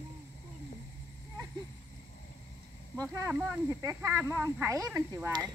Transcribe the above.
บ่คามองสิไปคามองไผมันสิว่า